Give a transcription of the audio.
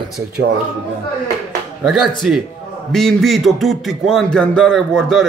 Ragazzi, vi invito tutti quanti ad andare a guardare.